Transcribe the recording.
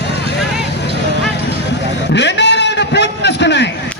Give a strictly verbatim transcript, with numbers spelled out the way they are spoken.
రెండో రౌండ్ పూర్తి చేసుకున్నాయి.